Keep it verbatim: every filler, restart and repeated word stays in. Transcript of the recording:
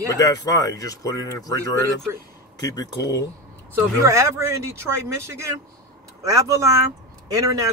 Yeah. But that's fine. You just put it in the refrigerator. Keep it cool. So if you're ever in Detroit, Michigan, Avalon International.